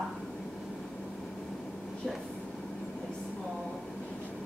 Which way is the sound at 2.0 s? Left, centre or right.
Centre.